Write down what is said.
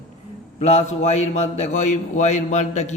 Plus ওয়াইয়ের মান দেখো, ওয়াইয়ের মানটা কি?